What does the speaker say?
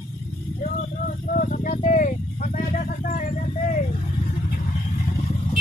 Ayo terus, terus, hati-hati. Santai aja, santai, hati-hati.